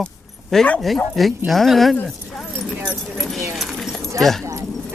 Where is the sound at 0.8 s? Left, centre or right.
Centre.